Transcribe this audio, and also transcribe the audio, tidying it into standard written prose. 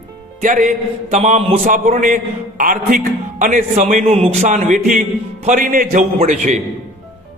ત્યારે તમામ મુસાફરોને આર્થિક અને સમયનું નુકસાન વેઠી ફરીને જવું પડે છે.